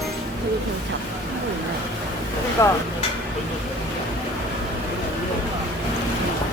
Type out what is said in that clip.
되게 괜찮아. 그러니까.